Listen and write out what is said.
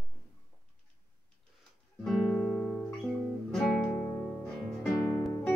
(no speech)